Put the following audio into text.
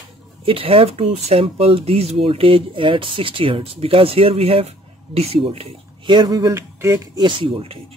It have to sample these voltage at 60 Hertz because here we have DC voltage. Here we will take AC voltage.